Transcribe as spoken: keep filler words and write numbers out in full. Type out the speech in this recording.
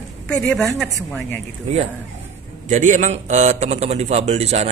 Pede banget semuanya gitu. Iya. Jadi emang eh, teman-teman difabel di sana.